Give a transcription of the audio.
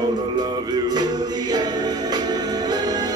Love you.